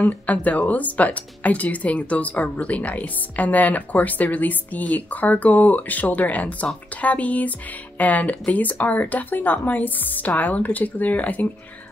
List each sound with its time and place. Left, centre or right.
0.3 s speech: left